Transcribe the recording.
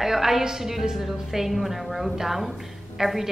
I used to do this little thing when I wrote down every